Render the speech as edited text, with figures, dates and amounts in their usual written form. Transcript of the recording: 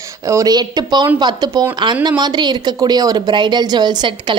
ஒரு 8 பவுன் 10 பவுன் அந்த மாதிரி இருக்கக்கூடிய ஒரு bridal jewel set.